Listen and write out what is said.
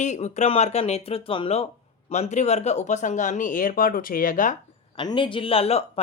విక్రమార్క నేతృత్వంలో మంత్రివర్గ ఉపసంఘాన్ని ఏర్పాటు చేయగా అన్ని జిల్లాల్లో.